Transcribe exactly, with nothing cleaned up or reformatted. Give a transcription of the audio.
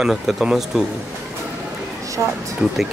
Cuando te tomas tu Shot. Tu tequila.